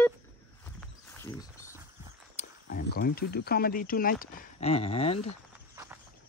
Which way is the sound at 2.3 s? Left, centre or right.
Left.